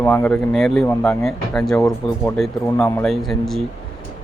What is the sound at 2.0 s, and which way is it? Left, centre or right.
Speech, left.